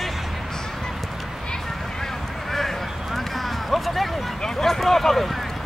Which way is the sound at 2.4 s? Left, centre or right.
Centre.